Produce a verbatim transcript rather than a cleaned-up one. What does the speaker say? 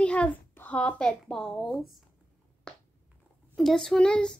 We have Pop It Balls. This one is